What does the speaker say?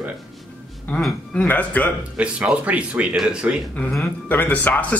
That's good. It smells pretty sweet. Is it sweet? Mm-hmm. I mean, the sauce is